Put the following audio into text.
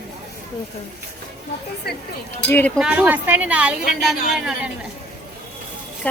జీడిపప్పు. వస్తాయండి, 4 200 180.